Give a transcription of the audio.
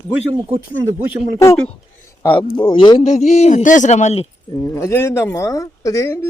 భూషమ్మ కొట్టుతుంది, భూషమ్మని కొట్టు. అబ్బో, ఏందది? తీసిరా మళ్ళీ. అదేందమ్మా, అదేంది?